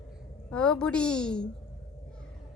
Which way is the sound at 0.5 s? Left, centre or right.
Centre.